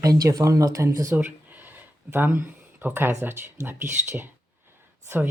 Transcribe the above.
Będzie wolno ten wzór Wam pokazać. Napiszcie, co.